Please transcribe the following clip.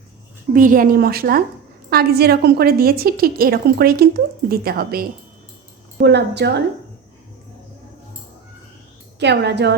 বিরিয়ানি মশলা আগে যেরকম করে দিয়েছি ঠিক এরকম করেই কিন্তু দিতে হবে। গোলাপ জল, কেওড়া জল।